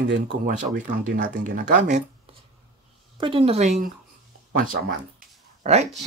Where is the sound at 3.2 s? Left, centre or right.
Right.